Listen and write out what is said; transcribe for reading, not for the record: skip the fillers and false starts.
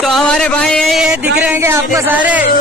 तो हमारे भाई ये दिख रहे हैं आपको सारे।